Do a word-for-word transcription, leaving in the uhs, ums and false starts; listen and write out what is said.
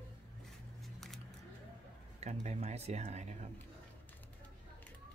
กันใบไม้เสียหายนะครับ